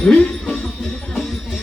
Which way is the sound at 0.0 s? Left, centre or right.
Centre.